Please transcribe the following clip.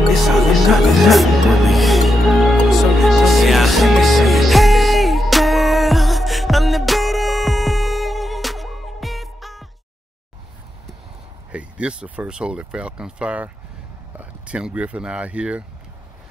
It's all enough. So yeah. Hey girl, I'm debating. Hey, this is the first hole at Falcons Fire. Tim Griffin out here.